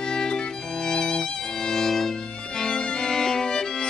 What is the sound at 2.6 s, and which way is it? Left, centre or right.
Music, left.